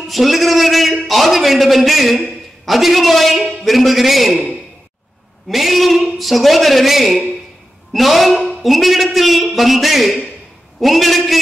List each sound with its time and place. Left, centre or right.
0.1 s a man's voice: centre
5.5 s a man's voice: centre